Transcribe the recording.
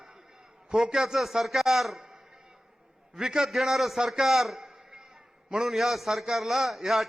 खोक्याचं सरकार, विकत घेणारं सरकार, म्हणून या सरकारला या.